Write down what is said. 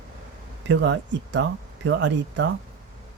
벼가 있다, 벼알이 있다.